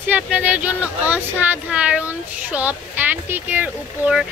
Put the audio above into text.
আপনাদের জন্য অসাধারণ সব অ্যান্টিকের উপর।